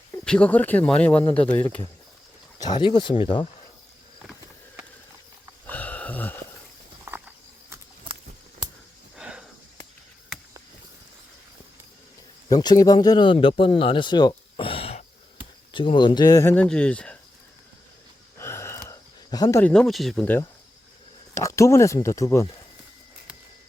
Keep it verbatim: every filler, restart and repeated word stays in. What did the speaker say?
비가 그렇게 많이 왔는데도 이렇게 잘 익었습니다. 병충해 방제는 몇 번 안 했어요. 지금은 언제 했는지 한 달이 넘으지 싶은데요. 딱 두 번 했습니다. 두 번.